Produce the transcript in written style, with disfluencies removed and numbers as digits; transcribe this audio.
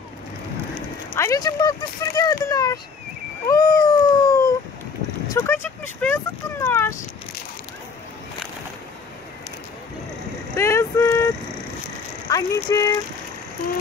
Anneciğim bak bir sürü geldiler. Oo, çok acıkmış Beyazıt bunlar. Beyazıt. Anneciğim.